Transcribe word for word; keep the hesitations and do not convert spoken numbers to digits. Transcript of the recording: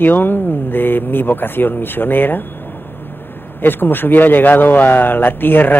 De mi vocación misionera. Es como si hubiera llegado a la tierra.